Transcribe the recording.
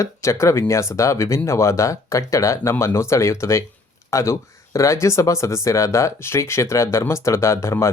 ಚಕ್ರವಿನ್ಯಾಸದ ವಿಭಿನ್ನವಾದ ಕಟ್ಟಡ ನಮ್ಮನ್ನು ಸೆಳೆಯುತ್ತದೆ. ಅದು ರಾಜ್ಯಸಭಾ ಸದಸ್ಯರಾದ ಶ್ರೀ ಕ್ಷೇತ್ರ ಧರ್ಮಸ್ಥಳದ ಧರ್ಮ.